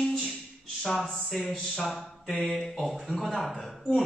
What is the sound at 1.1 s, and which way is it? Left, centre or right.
Speech, centre.